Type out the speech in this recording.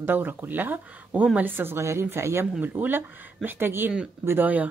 الدورة كلها وهم لسه صغيرين في أيامهم الأولى، محتاجين بضاية.